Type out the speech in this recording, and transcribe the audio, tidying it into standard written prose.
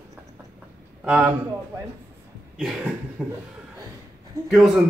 Yeah. Girls in